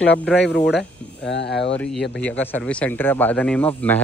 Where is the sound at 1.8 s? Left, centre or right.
Centre.